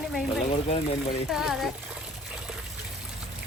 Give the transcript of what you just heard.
വെള്ളം കൊടുക്കാനും മെയിൻ പണി. അതെ.